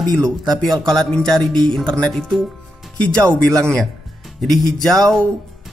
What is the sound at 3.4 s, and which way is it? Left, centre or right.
Speech, right.